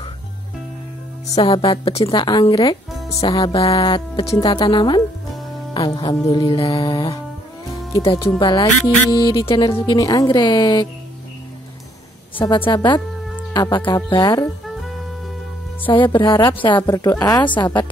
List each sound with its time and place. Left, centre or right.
1.3 s speech: left
12.4 s speech: left
15.8 s speech: left